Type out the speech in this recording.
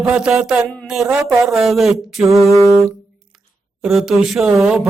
തന്നിറ പറവെച്ചു ഋതുശോഭ.